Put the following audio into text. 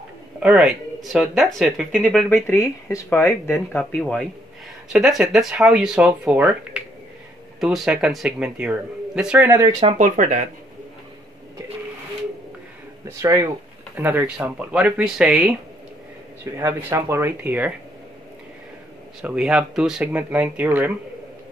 Alright, so that's it. 15 divided by 3 is 5, then copy y. So that's it. That's how you solve for 2 second segment theorem. Let's try another example for that. Okay. Let's try another example. What if we say, so we have example right here. So we have two segment line theorem.